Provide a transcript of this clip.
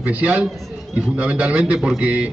Especial y fundamentalmente porque